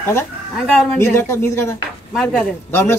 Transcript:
కదా? గవర్నమెంట్. మీది కదా? మాది కాదండి. గవర్నమెంట్.